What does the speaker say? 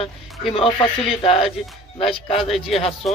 e maior facilidade nas casas de rações.